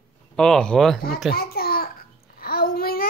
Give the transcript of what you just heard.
Ого, ну-ка.